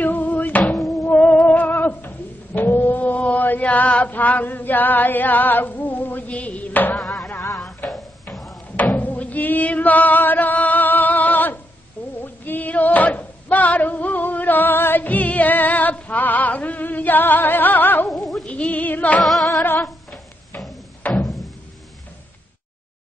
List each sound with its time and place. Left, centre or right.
0.0 s music: left
8.9 s music: left
12.2 s a sound: left
18.1 s music: centre
18.4 s female singing: left
19.2 s music: centre
20.5 s music: left
21.0 s a sound: left